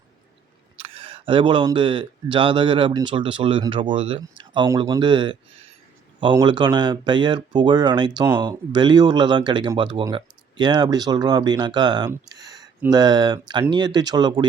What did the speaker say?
அதே போல் வந்து ஜாதகர் அப்படின்னு சொல்லிட்டு சொல்லுகின்ற பொழுது அவங்களுக்கு வந்து அவங்களுக்கான பெயர் புகழ் அனைத்தும் வெளியூரில் தான் கிடைக்கும் பார்த்துக்கோங்க. ஏன் அப்படி சொல்கிறோம் அப்படின்னாக்கா, இந்த அந்நியத்தை சொல்லக்கூடிய.